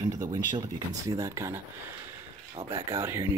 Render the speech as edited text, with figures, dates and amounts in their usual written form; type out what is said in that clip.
Into the windshield, if you can see that kind of. I'll back out here and you